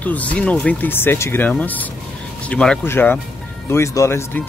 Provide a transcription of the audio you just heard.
297 gramas de maracujá, 2 dólares e